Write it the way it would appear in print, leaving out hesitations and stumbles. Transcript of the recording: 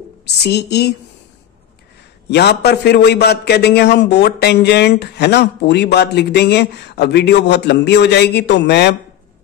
CE। यहां पर फिर वही बात कह देंगे हम, बोथ टेंजेंट, है ना, पूरी बात लिख देंगे। अब वीडियो बहुत लंबी हो जाएगी तो मैं।